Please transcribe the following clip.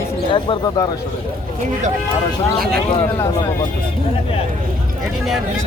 একবার দাদা 250 টাকা, 250 টাকা।